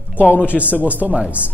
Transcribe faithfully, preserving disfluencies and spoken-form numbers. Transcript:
Qual notícia você gostou mais?